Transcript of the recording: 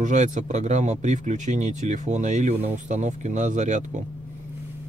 Загружается программа при включении телефона или на установке на зарядку.